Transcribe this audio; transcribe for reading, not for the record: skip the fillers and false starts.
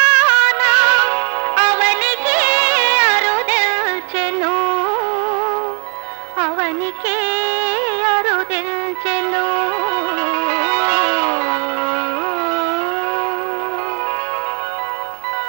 అవనికే అరుదెల్చెను, అవనికే అరుదెల్చెను.